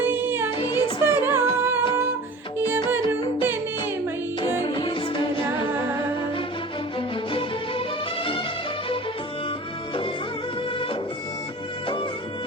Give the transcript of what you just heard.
ఈశ్వరా, ఎవరుంటేనేమయ్య ఈశ్వరా.